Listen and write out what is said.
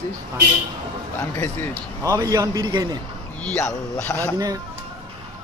পান খাইছিস? হবে, এখন বিড়ি খাই না। ই আল্লাহ। সারাদিনে।